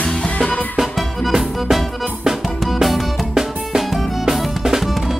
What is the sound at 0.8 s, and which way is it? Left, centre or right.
Music, centre.